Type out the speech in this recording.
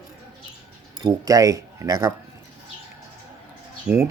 ถูกใจนะครับ หู